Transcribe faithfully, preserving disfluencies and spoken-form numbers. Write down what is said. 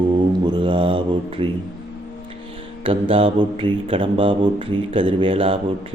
ஓம் முருகா போற்றி, கந்தா போற்றி, கடம்பா போற்றி, கதிர்வேலா போற்றி.